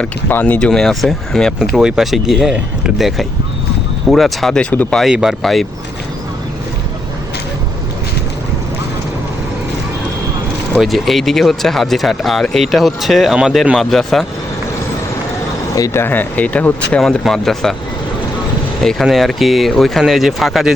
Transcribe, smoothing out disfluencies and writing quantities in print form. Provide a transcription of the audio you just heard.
আর কি পানি জমে আছে। আমি আপনাদের ওই পাশে গিয়ে একটু দেখাই। পুরা ছাদে শুধু পাইপ আর পাইপ। ওই যে এইদিকে হচ্ছে হাজিরহাট, আর এইটা হচ্ছে আমাদের মাদ্রাসা। এইটা, হ্যাঁ, এইটা হচ্ছে আমাদের মাদ্রাসা। এখানে আর কি ওইখানে যে ফাঁকা যে